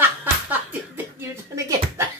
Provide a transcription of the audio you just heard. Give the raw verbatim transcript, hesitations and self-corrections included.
I didn't think you were gonna get that.